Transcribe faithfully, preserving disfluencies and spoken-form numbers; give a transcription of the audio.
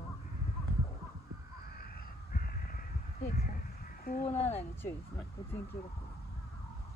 で、こうならないの注意ですね。こう前傾がこう。